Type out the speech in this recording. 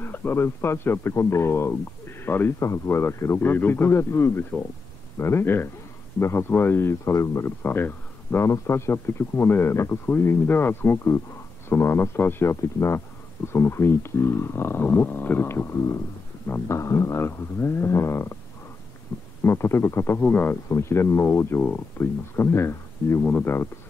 あれスターシアって今度あれいつ発売だっけ？ 6月1日。 6月でしょ。だよね。で発売されるんだけどさ、でアナスターシアって曲もね、なんかそういう意味ではすごくそのアナスターシア的なその雰囲気の持ってる曲なんですね。なるほどね。だから、まあ、例えば片方がその悲恋の王女といいますかね、いうものであるとす